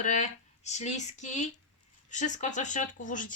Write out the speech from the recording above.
Śliski, wszystko co w środku włożycie.